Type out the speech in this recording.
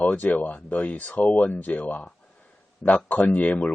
거제와 너희 서원제와 낙헌 예물.